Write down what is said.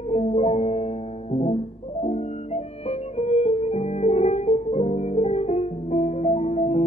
(no speech)